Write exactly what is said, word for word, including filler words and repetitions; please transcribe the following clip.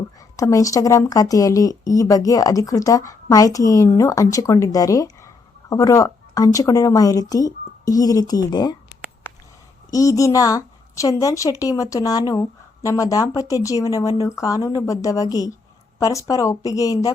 ತಮ್ಮ ಇನ್ಸ್ಟಾಗ್ರಾಮ್ ಖಾತೆಯಲ್ಲಿ ಈ ಬಗ್ಗೆ ಅಧಿಕೃತ ಮಾಹಿತಿಯನ್ನು ಹಂಚಿಕೊಂಡಿದ್ದಾರೆ. ಅವರು ಹಂಚಿಕೊಂಡಿರುವ ಮಾಹಿತಿ ಈ ರೀತಿ ಇದೆ. ಈ ದಿನ ಚಂದನ್ ಶೆಟ್ಟಿ ಮತ್ತು ನಾನು ನಮ್ಮ ದಾಂಪತ್ಯ ಜೀವನವನ್ನು ಕಾನೂನುಬದ್ಧವಾಗಿ ಪರಸ್ಪರ ಒಪ್ಪಿಗೆಯಿಂದ.